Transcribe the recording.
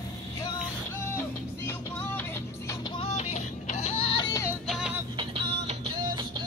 Young love, see you want me, see you want me. Out of your life, and I'm just.